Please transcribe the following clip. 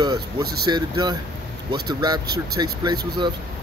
Because what's it said and done? What's the rapture takes place was of?